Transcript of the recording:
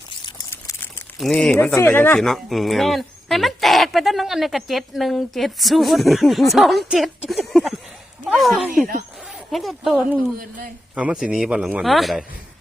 นี่มันต้องได้จังซี่เนาะแม่น แม่นให้มันแตกไปตั้งนั้นอันนี้ก็71 70 27โอ้ยไม่แต่ตัวนี้ เอามันสิหนีบ่หลังวันก็ได้